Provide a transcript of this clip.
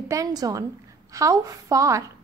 Depends on how far